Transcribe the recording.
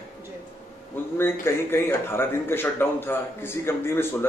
उनमें कहीं कहीं 18 दिन का शटडाउन था, किसी कंपनी में 16।